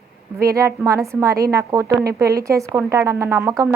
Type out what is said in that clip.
విరాట్ మనసు మారి నా కూతుర్ని పెళ్లి చేసుకుంటాడన్న నమ్మకం.